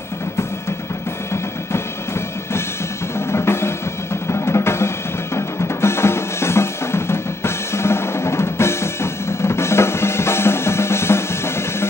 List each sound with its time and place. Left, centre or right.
1.3 s music: left
3.2 s drum: left